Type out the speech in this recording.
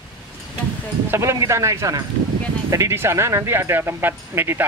Sebelum kita naik sana. Jadi di sana nanti ada tempat meditasi.